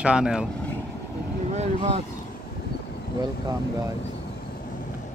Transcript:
Channel. Thank you very much. Welcome, guys.